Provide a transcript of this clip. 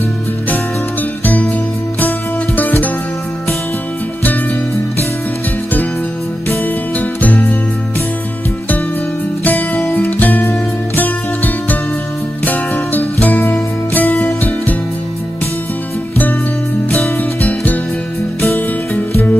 (no speech)